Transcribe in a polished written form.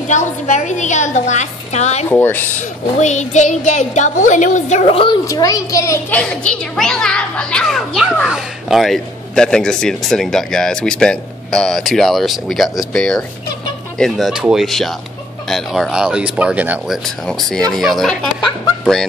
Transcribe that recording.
That was everything on the last time. Of course. We didn't get double, and it was the wrong drink, and it came with ginger ale out of a mellow yellow. All right, that thing's a sitting duck, guys. We spent $2, and we got this bear in the toy shop at our Ollie's Bargain Outlet. I don't see any other brand.